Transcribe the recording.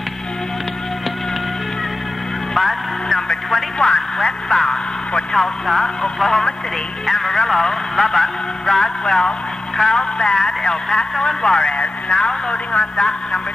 Bus number 21, westbound for Tulsa, Oklahoma City, Amarillo, Lubbock, Roswell, Carlsbad, El Paso, and Juarez, now loading on dock number